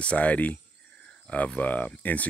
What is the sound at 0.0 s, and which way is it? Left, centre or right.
Speech, left.